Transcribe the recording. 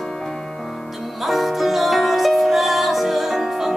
De machteloze frasen van.